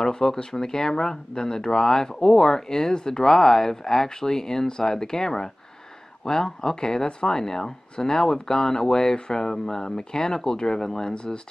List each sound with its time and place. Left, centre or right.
0.0 s speech: centre